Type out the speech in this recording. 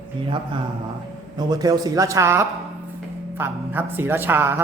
นี่นะครับ โนโวเทลศรีราชาครับ ฝั่งครับศรีราชาครับ